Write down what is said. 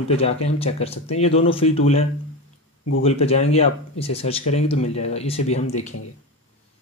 पे जाके हम चेक कर सकते हैं। ये दोनों फ्री टूल हैं, गूगल पे जाएंगे आप, इसे सर्च करेंगे तो मिल जाएगा। इसे भी हम देखेंगे।